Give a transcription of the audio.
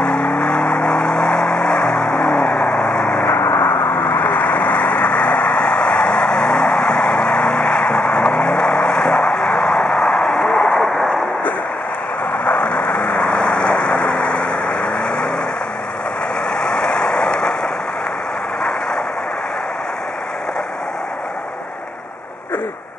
(no speech)